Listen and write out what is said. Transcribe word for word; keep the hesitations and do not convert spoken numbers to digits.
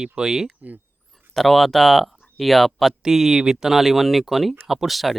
పోయి ఉమ్. తర్వాత ఇక పత్తి విత్తనాలు ఇవన్నీ కొని అప్పుడు స్టార్ట్.